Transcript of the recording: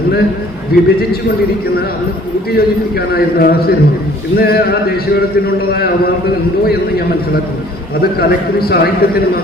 ഇന്ന് വിഭജിച്ചു കൊണ്ടിരിക്കുന്ന, അന്ന് കൂട്ടിയോജിപ്പിക്കാനായിരുന്നു ആ സിനിമ. ഇന്ന് ആ ദേശീയത്തിനുള്ളതായ അവാർഡ് ഉണ്ടോ എന്ന് ഞാൻ മനസ്സിലാക്കുന്നു. അത് കലയ്ക്കും സാഹിത്യത്തിനും.